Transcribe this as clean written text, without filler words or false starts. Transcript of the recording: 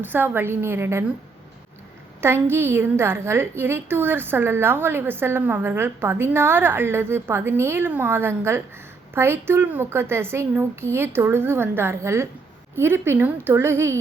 வம்சாவளியினரிடம் தங்கி இருந்தார்கள். இறைத்தூதர் ஸல்லல்லாஹு அலைஹி வஸல்லம் அவர்கள் 16 அல்லது 17 மாதங்கள் பைத்துல் முகத்தஸை நோக்கியே தொழுது வந்தார்கள். இருப்பினும் தொழுகை.